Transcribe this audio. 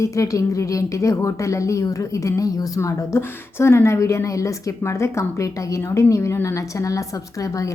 Secret ingredient ಇದೆ. ಹೋಟೆಲಲ್ಲಿ ಇವರು ಇದನ್ನೇ ಯೂಸ್ ಮಾಡೋದು. ಸೊ ನನ್ನ ವೀಡಿಯೋನ ಎಲ್ಲೂ ಸ್ಕಿಪ್ ಮಾಡದೆ ಕಂಪ್ಲೀಟಾಗಿ ನೋಡಿ. ನೀವಿನ್ನೂ ನನ್ನ ಚಾನಲ್ನ ಸಬ್ಸ್ಕ್ರೈಬ್ ಆಗಿಲ್ಲ.